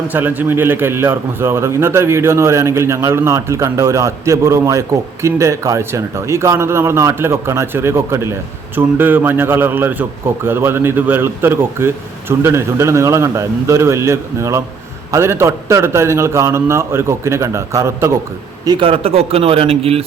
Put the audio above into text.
Challenge മീഡിയയിലേക്ക് എല്ലാവർക്കും സ്വാഗതം. ഇന്നത്തെ വീഡിയോ എന്ന് പറയുകയാണെങ്കിൽ ഞങ്ങളുടെ നാട്ടിൽ കണ്ട ഒരു അത്യപൂർവമായ കൊക്കിന്റെ കാഴ്ചയാണ് കേട്ടോ. ഈ കാണുന്നത് നമ്മുടെ നാട്ടിലെ കൊക്കാണ്. ആ ചെറിയ കൊക്കണ്ടില്ലേ, ചുണ്ട് മഞ്ഞ കളറുള്ള ഒരു കൊക്ക്. അതുപോലെ തന്നെ ഇത് വെളുത്തൊരു കൊക്ക്, ചുണ്ടിന് നീളം കണ്ട, എന്തൊരു വലിയ നീളം. അതിന് തൊട്ടടുത്തായി നിങ്ങൾ കാണുന്ന ഒരു കൊക്കിനെ കണ്ട, കറുത്ത കൊക്ക്. ഈ കറുത്ത കൊക്ക് എന്ന് പറയുകയാണെങ്കിൽ